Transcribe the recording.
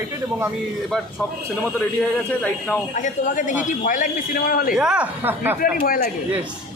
এবং আমি এবার সব সিনেমা তো রেডি হয়ে গেছে রাইট now. আচ্ছা, তোমাকে দেখে কি ভয় লাগবে সিনেমার হলে? লিটারালি ভয় লাগে? ইয়েস।